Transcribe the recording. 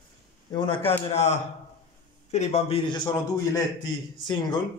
È una camera per i bambini, ci sono due letti single.